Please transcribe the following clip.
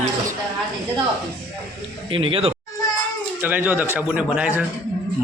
એમ નહીં કહેતો. તો કઈ જો દક્ષાબુને બનાવે છે.